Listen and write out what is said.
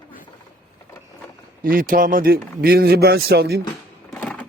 İyi tamam hadi. Birinci ben sallayayım.